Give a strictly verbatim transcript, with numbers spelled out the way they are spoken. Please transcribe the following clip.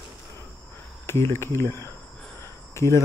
கீழே கீழே கீழே.